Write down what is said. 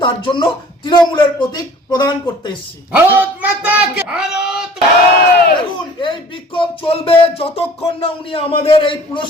তার জন্য তৃণমূলের প্রতীক প্রদান করতে এসেছি। ভারত মাতা কে ভারত। দেখুন, এই বিক্ষোভ চলবে যতক্ষণ না উনি আমাদের এই পুরস্কার।